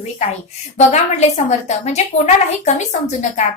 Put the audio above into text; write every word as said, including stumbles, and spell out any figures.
काही. बघा म्हणले समर्थ, म्हणजे कोणालाही कमी समजू नका.